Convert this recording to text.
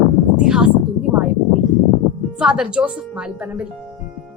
ഇതിഹാസ തുല്യമായ വ്യക്തി ഫാദർ ജോസഫ് മാലിപ്പറമ്പിൽ.